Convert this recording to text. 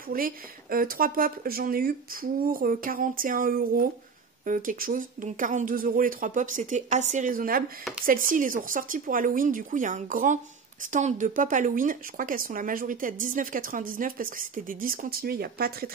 Pour les 3 pop, j'en ai eu pour 41 € quelque chose. Donc 42 € les 3 pop, c'était assez raisonnable. Celles-ci, ils les ont ressorties pour Halloween. Du coup, il y a un grand stand de pop Halloween. Je crois qu'elles sont la majorité à 19,99 parce que c'était des discontinués il n'y a pas très très